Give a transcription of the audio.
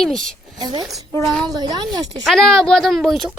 Evet. Ronaldo ile aynı yaşta şu Ana bu adamın boyu çok.